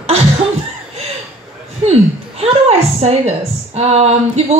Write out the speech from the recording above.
How do I say this? You've all